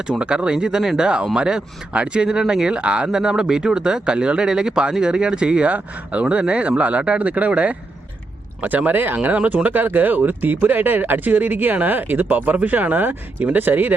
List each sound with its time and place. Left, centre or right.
0.0 s speech: centre